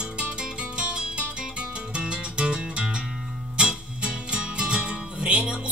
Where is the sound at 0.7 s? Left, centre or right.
Right.